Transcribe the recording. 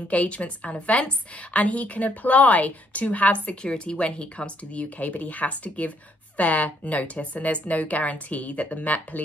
Engagements and events, and he can apply to have security when he comes to the UK, but he has to give fair notice, and there's no guarantee that the Met Police